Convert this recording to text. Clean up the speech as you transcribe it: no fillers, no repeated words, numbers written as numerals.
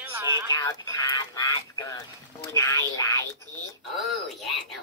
Check out Car Maskle, unai likey. Oh, yeah, no.